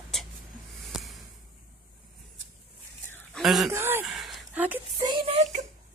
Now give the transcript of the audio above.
Oh my god, I can see Nick.